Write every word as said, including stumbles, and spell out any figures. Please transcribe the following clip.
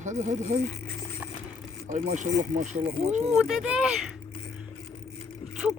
Hadi hadi hadi. Ay maşallah maşallah maşallah. Oo dede. Çok.